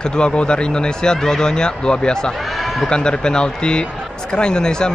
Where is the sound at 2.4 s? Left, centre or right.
Centre.